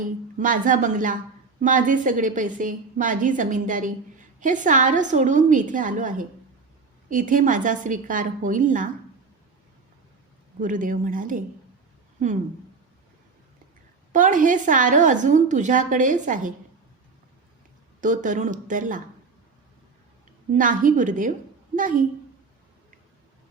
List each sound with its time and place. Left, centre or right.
0.3 s a woman's voice: right
10.6 s a woman's voice: right
14.1 s a woman's voice: right
18.0 s a woman's voice: right
20.5 s a woman's voice: right